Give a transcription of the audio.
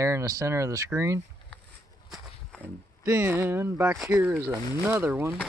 There in the center of the screen. And then back here is another one.